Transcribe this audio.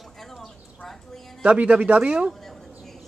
WWW?